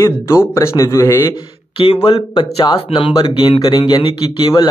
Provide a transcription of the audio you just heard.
ये दो प्रश्न जो है केवल 50 नंबर गेन करेंगे, यानी कि केवल।